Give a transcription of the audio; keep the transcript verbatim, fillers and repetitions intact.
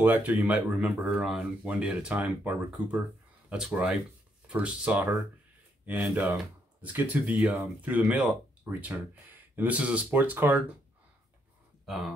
Actor, you might remember her on One Day at a Time, Barbara Cooper. That's where I first saw her. And uh, let's get to the um, through the mail return. And this is a sports card. Uh,